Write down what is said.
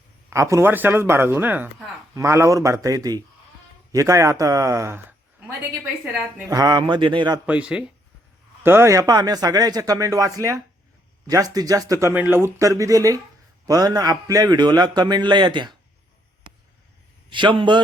आपण वर्षालाच भराजू ना. हा. मालावर भरता येते. हे काय आता? मध्ये काही पैसे राहत नाही. हा, मध्ये नाही राहत पैसे. तर ह्या पहा, आम्ही सगळ्याच्या कमेंट वाचल्या, जास्तीत जास्त कमेंटला उत्तर बी दिले, पण आपल्या व्हिडिओला कमेंटला या त्या 100.